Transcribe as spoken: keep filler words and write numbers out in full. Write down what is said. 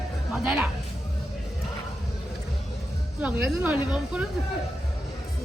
मजाला सगळ्यांनी लॉलीपॉप.